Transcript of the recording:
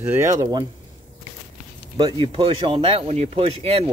The other one, but you push on that one, you push inward.